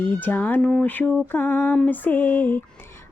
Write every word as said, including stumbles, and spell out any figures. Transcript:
બીજાનું શું કામ છે?